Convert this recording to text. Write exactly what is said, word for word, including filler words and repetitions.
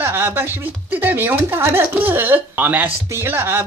Lábas vitt de mi. Amesti.